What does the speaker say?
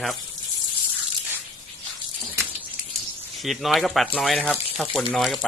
ครับ ฉีดน้อยก็ปัดน้อยนะครับ ถ้าฝุ่นน้อยก็ปัด